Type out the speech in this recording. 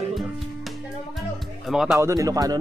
Ang mga tao doon, Ilocano.